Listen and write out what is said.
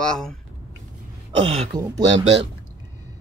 Abajo. Como pueden ver.